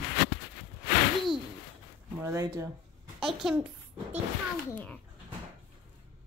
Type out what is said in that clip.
These. What do they do? It can stick on here.